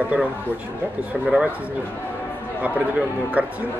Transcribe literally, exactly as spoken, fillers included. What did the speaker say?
Которые он хочет, да, то есть формировать из них определенную картинку.